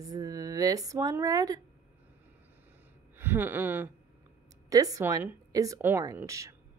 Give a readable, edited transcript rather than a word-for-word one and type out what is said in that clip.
Is this one red? Mm-mm. This one is orange.